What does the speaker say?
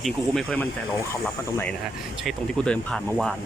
จริงกูก็ไม่ค่อยมั่นใจหรอกว่าเขารับกันตรงไหนนะฮะ ใช่ตรงที่กูเดินผ่านเมื่อวาน